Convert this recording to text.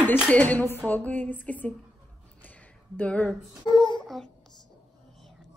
Deixei ele no fogo e esqueci. Dor.